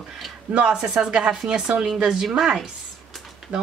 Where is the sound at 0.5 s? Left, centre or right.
Right.